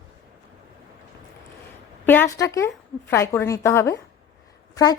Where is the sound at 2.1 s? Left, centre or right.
Centre.